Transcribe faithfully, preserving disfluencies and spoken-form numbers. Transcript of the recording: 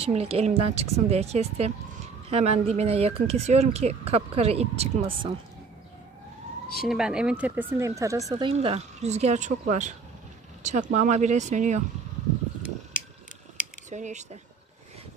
Şimdilik elimden çıksın diye kestim. Hemen dibine yakın kesiyorum ki kapkara ip çıkmasın. Şimdi ben evin tepesindeyim, terasadayım da rüzgar çok var. Çakmağıma bile sönüyor. Sönüyor işte.